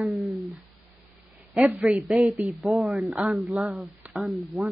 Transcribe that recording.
Every baby born unloved, unwanted.